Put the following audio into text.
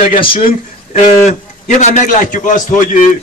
Beszélgessünk. Nyilván meglátjuk azt, hogy